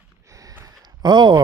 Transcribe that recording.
Oh,